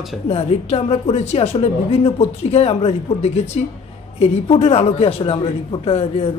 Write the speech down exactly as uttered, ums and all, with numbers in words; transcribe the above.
না, রিটটা আমরা করেছি আসলে বিভিন্ন পত্রিকায় আমরা রিপোর্ট দেখেছি, এই রিপোর্টের আলোকে আসলে আমরা রিপোর্টটা।